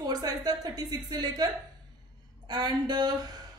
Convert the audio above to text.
Size तक, 36 से लेकर। एंड।